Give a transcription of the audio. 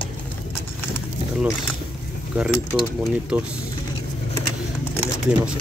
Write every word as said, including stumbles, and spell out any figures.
Están los carritos bonitos. En este dinosaurio.